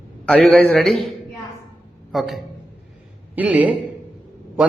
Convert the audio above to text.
Are you guys ready? Okay. ಇಲ್ಲಿ.